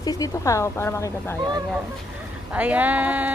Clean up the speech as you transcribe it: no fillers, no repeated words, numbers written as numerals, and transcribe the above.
Sis, dito ka oh, para makita tayo. Ayan. Ayan.